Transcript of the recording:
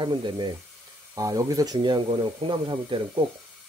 삶은 다음에, 여기서 중요한 거는 콩나물 삶을 때는 꼭